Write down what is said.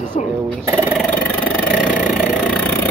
This Airwings.